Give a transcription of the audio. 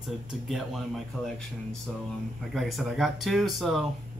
To get one in my collection. So like I said, I got two, so.